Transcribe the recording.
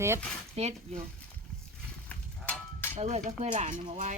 เซ็ตอยู่ แล้วเอื้อยก็เคยหลานน่ะมาไว้